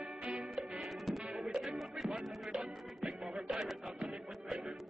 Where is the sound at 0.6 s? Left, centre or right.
Centre.